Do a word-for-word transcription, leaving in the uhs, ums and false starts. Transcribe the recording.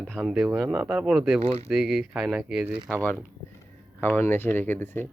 ধান দেবো না, না তারপর দেবো, দেখি খায় না খেয়ে যে খাবার খাবার নিয়ে এসে রেখে দিছে।